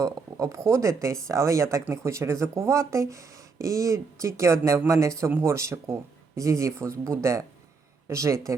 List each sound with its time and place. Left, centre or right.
0.0 s speech: right